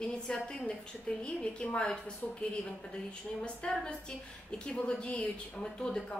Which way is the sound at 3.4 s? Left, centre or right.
Centre.